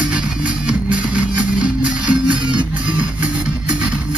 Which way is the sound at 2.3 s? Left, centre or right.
Right.